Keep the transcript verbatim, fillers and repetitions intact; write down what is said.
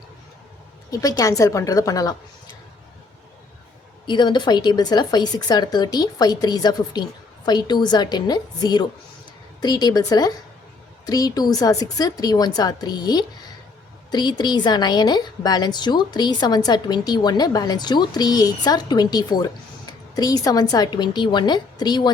இப்போ cancel பண்ணுறது பண்ணலாம். இதை வந்து five டேபிள்ஸில் five six are thirty, five threes are fifteen, five twos are ten, zero. Three டேபிள்ஸில் three twos are six, three ones are three, three threes are nine, balance two, three sevens are twenty ஒன்று, balance two, three eights are twenty four, three sevens are twenty ஒன்று, three one.